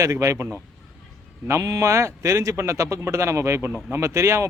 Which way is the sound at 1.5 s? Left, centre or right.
Right.